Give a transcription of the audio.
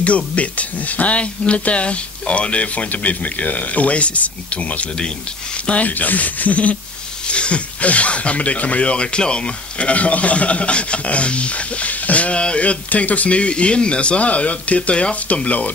Gubbigt. Nej, lite. Ja, det får inte bli för mycket Oasis. Thomas Ledin Nej. till exempel. Ja, men det kan man göra reklam. Jag tänkte också, ni är ju inne så här. Jag tittar i Aftonbladet.